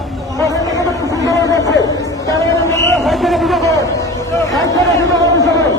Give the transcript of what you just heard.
ওখান থেকে তো বিশৃঙ্খলা যাচ্ছে। সাইড থেকে ভিডিও করেন, সাইড থেকে ভিডিও করেন সবাই।